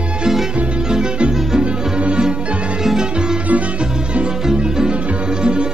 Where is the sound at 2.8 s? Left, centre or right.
Centre.